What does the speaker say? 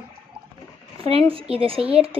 Friends, இதை செய்யறதுக்கு.